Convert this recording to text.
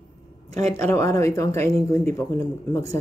Kahit araw-araw ito ang kainin ko, hindi po ako magsasawa.